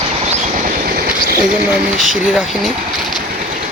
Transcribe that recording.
এই জন্য আমি সিঁড়ি রাখিনি।